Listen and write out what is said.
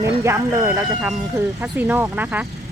น้นย้ำเลยเราจะทำคือคัสซีนอกนะคะ